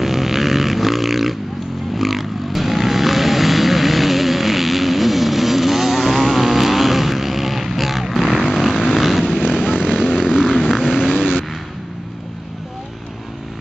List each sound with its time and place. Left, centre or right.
0.0 s a sound: centre
8.5 s vehicle: centre
9.2 s vehicle: centre